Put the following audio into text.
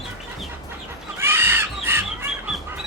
(no speech)